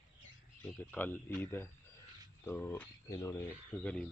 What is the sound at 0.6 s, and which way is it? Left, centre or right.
Speech, centre.